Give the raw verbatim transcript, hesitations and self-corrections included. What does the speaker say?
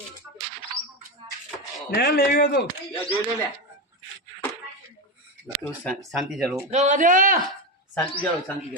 લે લેવી હોય તો. લે, જોઈ લે લે. તો શાંતિ ચાલો. રવા દે. શાંતિ ચાલો, શાંતિ.